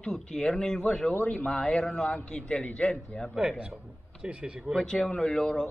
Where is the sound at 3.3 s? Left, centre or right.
Right.